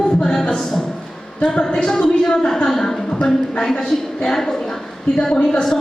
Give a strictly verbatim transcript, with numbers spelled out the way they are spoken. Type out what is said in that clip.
खूप फरक असतो. तर प्रत्यक्षात तुम्ही जेव्हा जाताल ना, आपण बँक अशी तयार करूया, तिथं कोणी कस्टमर.